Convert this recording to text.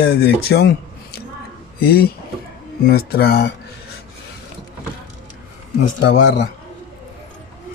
De dirección y nuestra barra.